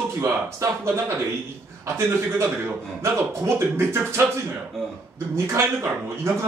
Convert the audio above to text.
時はスタッフが中でアテンドしてくれたんだけど、中こもってめちゃくちゃ暑いのよ。でも2回目からもういなくな